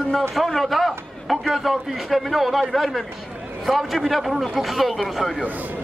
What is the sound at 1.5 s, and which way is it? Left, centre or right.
Speech, centre.